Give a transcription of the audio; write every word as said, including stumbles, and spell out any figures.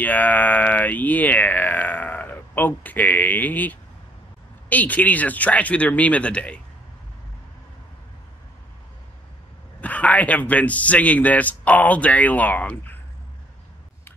Uh, yeah. Okay. Hey, kiddies, it's Trash with your meme of the day. I have been singing this all day long.